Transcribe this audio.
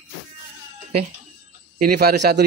Oke. Ini Vario 1.